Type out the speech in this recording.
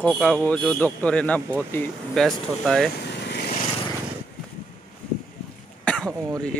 का वो जो डॉक्टर है ना, बहुत ही बेस्ट होता है। और ये।